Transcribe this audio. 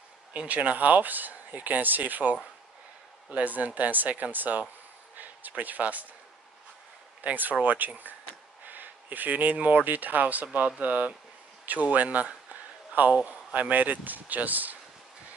Inch and a half, you can see for less than 10 seconds, so it's pretty fast. Thanks for watching. If you need more details about the tool and how I made it, just